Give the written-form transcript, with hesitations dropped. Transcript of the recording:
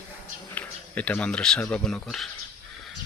এটা মাদ্রাসা বাবুনগর।